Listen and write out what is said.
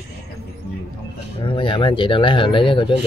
Đó, cả nhà mấy anh chị đang lấy hành lý đó cô chú anh chị.